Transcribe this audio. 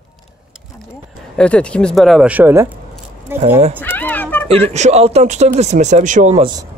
Evet, ikimiz beraber şöyle. He. Elif, şu alttan tutabilirsin mesela, bir şey olmaz.